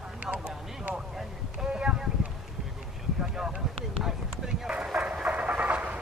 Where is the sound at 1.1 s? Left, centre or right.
Centre.